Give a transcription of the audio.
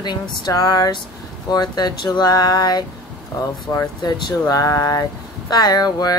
Stars, 4th of July, oh 4th of July, fireworks.